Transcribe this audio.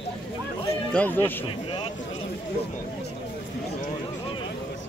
Kad si došao?